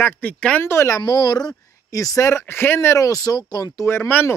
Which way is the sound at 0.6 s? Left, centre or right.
Left.